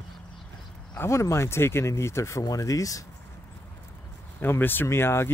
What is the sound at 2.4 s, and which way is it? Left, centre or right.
Speech, left.